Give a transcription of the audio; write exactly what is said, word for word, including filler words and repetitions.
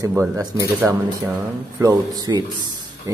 Tapos may kasama na siyang float switch.